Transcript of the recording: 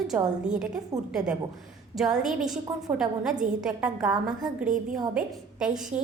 জল দিয়ে এটাকে ফুটতে দেবো। জল দিয়ে বেশিক্ষণ ফোটাবো না, যেহেতু একটা গা মাখা গ্রেভি হবে, তাই সেই।